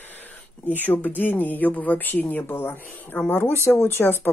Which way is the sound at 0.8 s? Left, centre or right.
Left.